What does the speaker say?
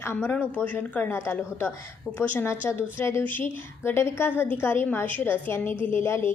आमरण उपोषण करण्यात आलं होतं. उपोषणाच्या दुसऱ्या दिवशी गटविकास अधिकारी माळशिरस यांनी दिलेल्या.